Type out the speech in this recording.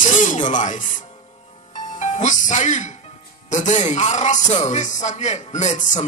In your life. Où Saül The day a rencontré Saul Samuel. Met Samuel.